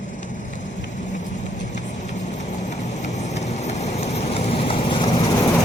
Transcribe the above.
(no speech)